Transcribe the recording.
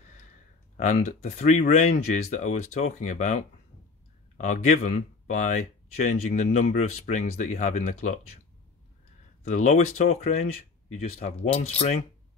And the three ranges that I was talking about are given by changing the number of springs that you have in the clutch. For the lowest torque range, you just have one spring.